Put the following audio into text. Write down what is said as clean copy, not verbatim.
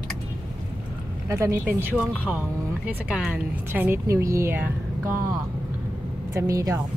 แล้วตอนนี้เป็นช่วงของเทศกาล Chinese New Year ก็ จะมีดอก